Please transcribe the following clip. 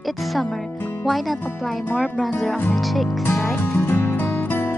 It's summer, why not apply more bronzer on my cheeks, right?